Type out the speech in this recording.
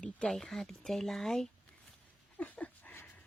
ดีใจค่ะ ดีใจหลาย